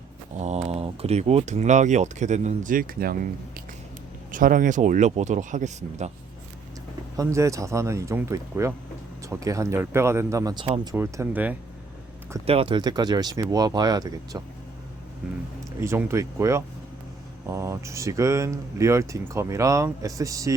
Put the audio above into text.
그리고 등락이 어떻게 됐는지 그냥 촬영해서 올려보도록 하겠습니다. 현재 자산은 이 정도 있고요. 저게 한 10배가 된다면 참 좋을 텐데 그때가 될 때까지 열심히 모아봐야 되겠죠. 이 정도 있고요. 주식은 리얼티 인컴이랑 SC.